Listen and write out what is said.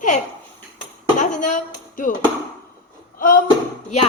탭. 낮은 음, 두. 음, 야.